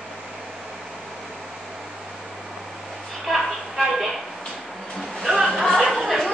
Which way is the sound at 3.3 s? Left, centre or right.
Centre.